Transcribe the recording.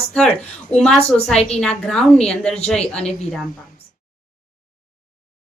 સ્થળ ઉમા સોસાયટીના ગ્રાઉન્ડની અંદર જઈ અને વિરામ પામશે.